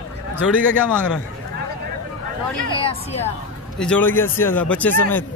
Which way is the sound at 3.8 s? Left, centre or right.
Centre.